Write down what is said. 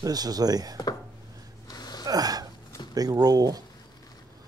This is a big roll.